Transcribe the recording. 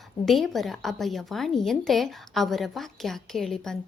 ದೇವರ ಅಭಯವಾಣಿಯಂತೆ ಅವರ ವಾಕ್ಯ ಕೇಳಿಬಂತು.